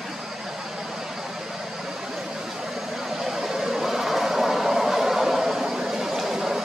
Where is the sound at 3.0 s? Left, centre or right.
Centre.